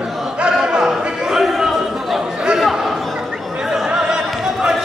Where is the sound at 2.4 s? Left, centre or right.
Centre.